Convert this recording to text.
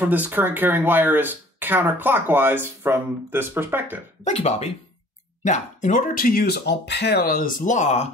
From this current carrying wire is counterclockwise from this perspective. Thank you, Bobby. Now, in order to use Ampere's law,